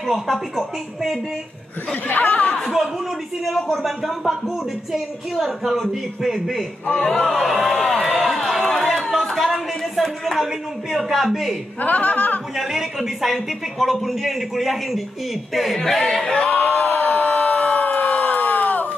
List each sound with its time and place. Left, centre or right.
0.0 s a man's voice: centre
2.0 s speech: left
3.4 s a man's voice: centre
11.8 s speech: left
12.5 s a man's voice: centre
16.5 s crowd: left